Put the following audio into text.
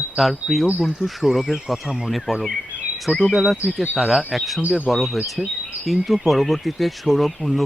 তার প্রিয় বন্ধু সৌরভের কথা মনে পড়ল। ছোটবেলা থেকে তারা একসঙ্গে বড় হয়েছে, কিন্তু পরবর্তীতে সৌরভ অন্য